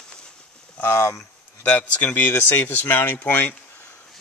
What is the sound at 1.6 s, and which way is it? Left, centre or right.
Speech, left.